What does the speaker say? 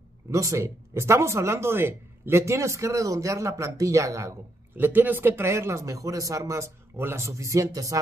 No sé, estamos hablando de, le tienes que redondear la plantilla a Gago, le tienes que traer las mejores armas o las suficientes armas.